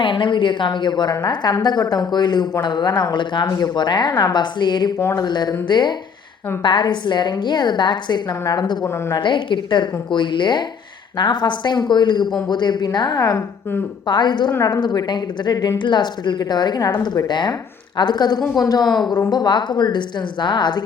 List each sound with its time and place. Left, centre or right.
0.4 s a woman's voice: left
4.9 s speech: left
5.2 s a woman's voice: left
14.6 s a woman's voice: left
18.9 s a woman's voice: left